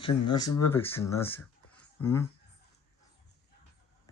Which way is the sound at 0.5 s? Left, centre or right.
Centre.